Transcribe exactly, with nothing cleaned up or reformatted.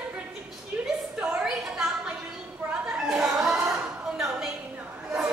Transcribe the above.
The cutest story about my little brother? Oh, no, maybe not.